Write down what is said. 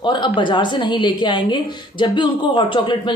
और अब बाजार से नहीं लेके आएंगे। जब भी उनको हॉट चॉकलेट मिल।